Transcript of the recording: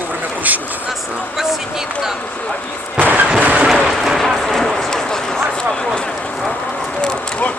Вовремя пришел. Нас столько сидит там.